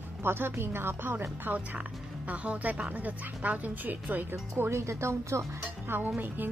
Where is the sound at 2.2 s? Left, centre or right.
Right.